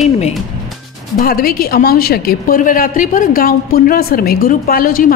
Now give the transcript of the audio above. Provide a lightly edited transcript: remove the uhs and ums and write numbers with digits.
में भादवे की अमावस्या के पूर्व रात्रि पर गांव पुनरासर में गुरु पालोजी